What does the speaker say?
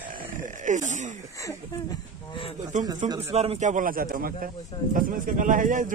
तुम इस बारे में क्या बोलना चाहते हो? मकता सच में इसका गला है या?